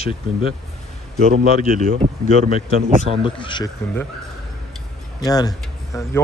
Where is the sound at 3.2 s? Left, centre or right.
Centre.